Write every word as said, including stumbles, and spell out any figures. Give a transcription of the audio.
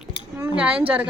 న్యాయం జరగాలి.